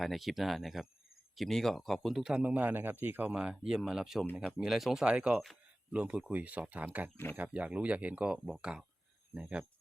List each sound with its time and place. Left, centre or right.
0.0 s speech: centre
2.4 s speech: right
3.2 s speech: centre
3.8 s speech: centre
5.0 s speech: centre